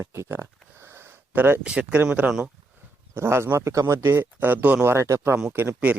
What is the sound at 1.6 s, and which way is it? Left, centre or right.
Speech, centre.